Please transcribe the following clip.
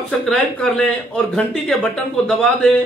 Subscribe कर लें और घंटी के बटन को दबा दें।